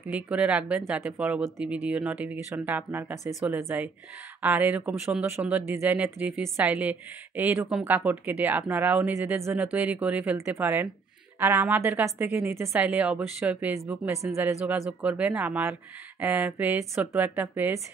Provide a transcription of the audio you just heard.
Click করে রাখবেন, যাতে পরবর্তী ভিডিও নোটিফিকেশনটা আপনার কাছে চলে যায়। আর এরকম সুন্দর সুন্দর ডিজাইনের থ্রি পিস চাইলে এইরকম কাপড় কেটে আপনারাও নিজেদের জন্য তৈরি করে ফেলতে পারেন। আর আমাদের কাছ থেকে নিতে চাইলে অবশ্যই ফেসবুক মেসেঞ্জারে যোগাযোগ করবেন। আমার পেজ ছোট্ট একটা পেজ।